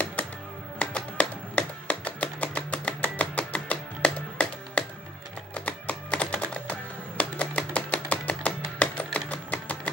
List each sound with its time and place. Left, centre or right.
0.0 s music: left